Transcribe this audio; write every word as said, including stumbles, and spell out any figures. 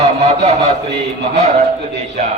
माझा हा श्री महाराष्ट्र देशा.